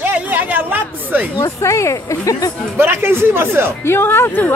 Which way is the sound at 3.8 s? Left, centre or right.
Left.